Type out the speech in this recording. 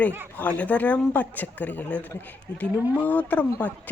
പലതരം പച്ചക്കറികൾ, ഇതിനും മാത്രം.